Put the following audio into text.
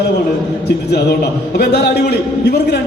ചിന്തിച്ചത്, അതുകൊണ്ടാണ്. അപ്പൊ എന്തായാലും അടിപൊളി. ഇവർക്ക്.